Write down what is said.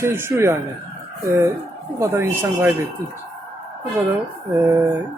Şey şu yani, bu kadar insan kaybettik. Bu kadar.